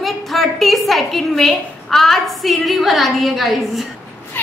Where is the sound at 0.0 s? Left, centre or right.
Centre.